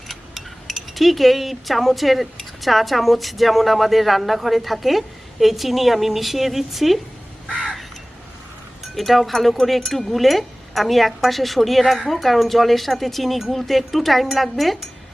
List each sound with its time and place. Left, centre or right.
0.1 s speech: centre
7.5 s crow: right
8.8 s speech: centre